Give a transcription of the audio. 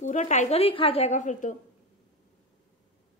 पूरा टाइगर ही खा जाएगा फिर तो।